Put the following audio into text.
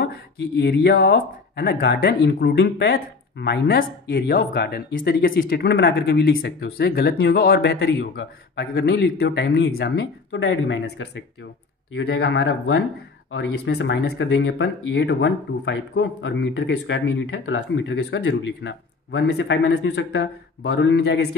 कि area of, है ना, garden including path minus area of garden. इस तरीके से स्टेटमेंट बना करके भी लिख सकते हो, उससे गलत नहीं होगा और बेहतर ही होगा। बाकी अगर नहीं लिखते हो, टाइम नहीं एग्जाम में, तो डायरेक्ट भी माइनस कर सकते हो। तो ये हो जाएगा हमारा 1 और इसमें से माइनस कर देंगे अपन 8125 को, और मीटर का स्क्वायर में यूनिट है तो लास्ट में मीटर का स्क्वायर जरूर लिखना। 1 में से 5 माइनस नहीं हो सकता, बोरो लेने जाएगा इसके।